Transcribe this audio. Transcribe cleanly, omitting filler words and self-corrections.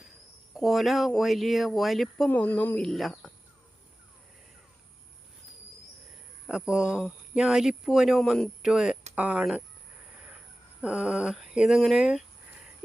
കൊല വലിയ വലിപ്പമൊന്നും ഇല്ല. അപ്പോൾ ഞാലിപ്പൂവനോ മറ്റോ ആണ്. ഇതിങ്ങനെ.